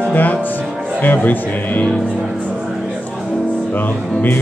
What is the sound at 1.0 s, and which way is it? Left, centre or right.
Music, left.